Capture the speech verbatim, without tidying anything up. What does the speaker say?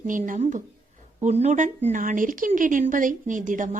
நீ நம்பு. உன்னுடன் நான் இருக்கின்றேன் என்பதை நீ திடமாக.